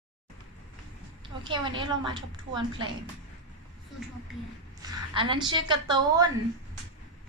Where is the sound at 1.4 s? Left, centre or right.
Centre.